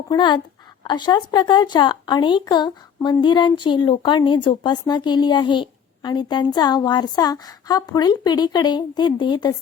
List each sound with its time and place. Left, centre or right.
0.1 s a woman's voice: centre